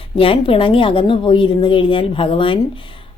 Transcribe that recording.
ഞാൻ പിണങ്ങി അകന്നു പോയിരുന്നു കഴിഞ്ഞാൽ ഭഗവാൻ